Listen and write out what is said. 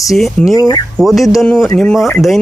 ನೀವು ಓದಿದ್ದನ್ನು ನಿಮ್ಮ.